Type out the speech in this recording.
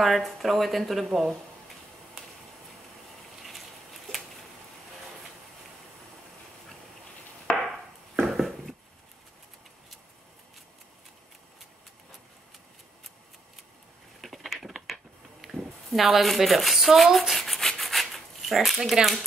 Throw it into the bowl. Now a little bit of salt, freshly ground